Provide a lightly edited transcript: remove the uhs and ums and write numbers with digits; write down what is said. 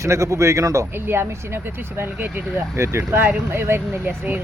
മെഷീനൊക്കെ ഇപ്പോൾ ഉപയോഗിക്കണുണ്ടോ? ഇല്ല, മെഷീനൊക്കെ കൃഷിഭവനിൽ കയറ്റിയിടുക. കയറ്റിയിട്ടു. ഇപ്പൊ ആരും വരുന്നില്ല. സ്ത്രീ.